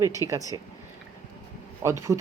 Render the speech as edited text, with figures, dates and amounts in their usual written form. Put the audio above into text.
ঠিক আছে। অদ্ভুত।